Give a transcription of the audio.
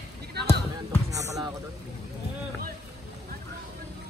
May antox nga pala ako doon.